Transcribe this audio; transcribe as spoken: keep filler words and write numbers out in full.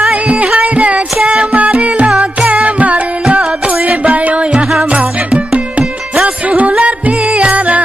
High রে, কে মারিল, কে মারিল দুই ভাই আমার রাসুলের পিয়ারা।